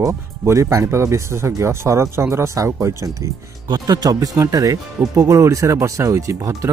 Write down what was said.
ବୋଲି ପାଣିପାଗ ବିଶେଷଜ୍ଞ ଶରତ ଚନ୍ଦ୍ର ସାହୁ କହିଛନ୍ତି। ଗତ 24 ଘଣ୍ଟାରେ ଉପକୂଳ ଓଡ଼ିଶାରେ ବର୍ଷା ହୋଇଛି। ଭଦ୍ରକ।